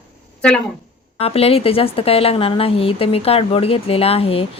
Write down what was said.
चला मग. आपल्याला इथं जास्त काही लागणार नाही. इथं मी कार्डबोर्ड घेतलेला आहे.